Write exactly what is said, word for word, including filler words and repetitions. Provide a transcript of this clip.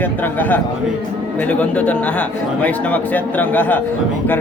క్షేత్రంగా వెలుగొందుతున్న వైష్ణవ క్షేత్రంగా.